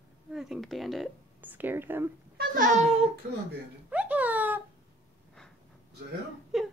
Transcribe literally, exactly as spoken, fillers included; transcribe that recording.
I think Bandit scared him. Hello! Come on, Bandit. Come on, Bandit. Is that him? Yeah.